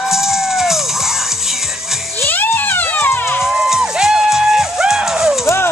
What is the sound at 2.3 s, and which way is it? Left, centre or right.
Music, left.